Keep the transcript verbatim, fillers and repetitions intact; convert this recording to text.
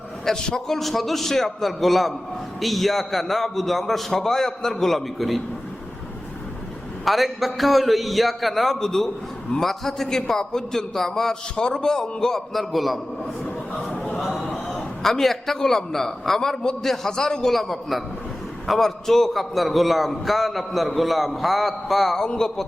এর সকল সদস্য আপনার গোলাম। ইয়াকা না'বুদু, আমরা সবাই আপনার গোলামি করি। আরেক ব্যাখ্যা হইল ইয়াকা না'বুদু, মাথা থেকে পা পর্যন্ত আমার সর্ব অঙ্গ আপনার গোলাম। আমি একটা গোলাম না, আমার মধ্যে হাজারো গোলাম আপনার। আমার চোখ আপনার গোলাম, কান আপনার গোলাম, হাত পা অঙ্গ।